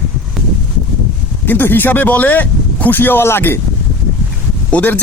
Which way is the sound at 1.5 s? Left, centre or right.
Left.